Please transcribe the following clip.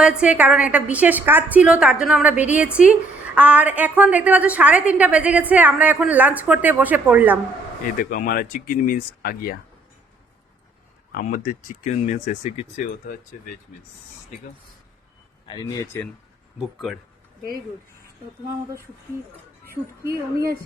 হয়েছে, কারণ একটা বিশেষ কাজ ছিল, তার জন্য আমরা বেরিয়েছি। আর এখন দেখতে পাচ্ছ 3:30 বেজে গেছে, আমরা এখন লাঞ্চ করতে বসে পড়লাম। এই দেখো, हमारा চিকেন মিন্স आ गया। আমাদের চিকেন মিন্স এসে গেছে, ওটা হচ্ছে ভেজ মিন্স। ঠিক আছে, আর নিয়েছেন ভুক্কড়। Very good. তো তোমার মতো শুটকি শুটকি উনি।